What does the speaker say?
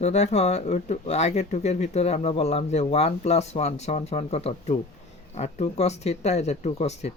তো দেখো, আগের টুকের ভিতরে আমরা বললাম যে 1 + 1 সমান সমান কত? 2। আর 2 কস থিটা, এই যে 2 কস থিটা।